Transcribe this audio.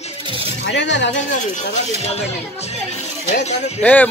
అదే చాలు, అదే చాలు. తర్వాత ఇది చల్దాం కానీ. ఏ చాలు. ఏ.